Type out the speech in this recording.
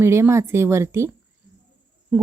Medium आचेवरती.